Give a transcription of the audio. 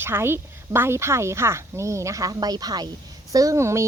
ใช้ใบไผ่ค่ะนี่นะคะ ใบไผ่ซึ่งมี